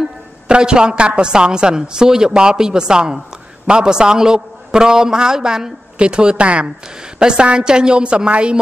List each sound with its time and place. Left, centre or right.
0.5 s a man's voice: right